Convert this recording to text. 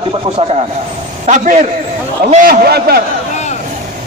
Di perpustakaan. Takbir, Allahu Akbar.